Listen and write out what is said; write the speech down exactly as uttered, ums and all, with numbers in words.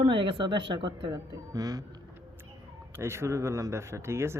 হয়ে গেছে ব্যবসা করতে করতে। হুম, এই শুরু করলাম ব্যবসা, ঠিক আছে।